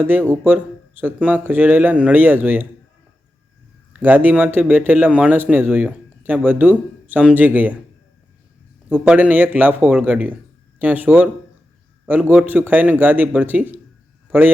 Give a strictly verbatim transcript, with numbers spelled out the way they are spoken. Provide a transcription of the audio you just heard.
ઉપર છતમાં ખસેડાયેલા નળિયા જોયા. ગાદી માથે બેઠેલા માણસને જોયો ત્યાં બધું સમજી ગયા. ઉપાડીને એક લાફો વળગાડ્યો ત્યાં ચોર અલગોઠિયું ખાઈને ગાદી પરથી ફળિયા.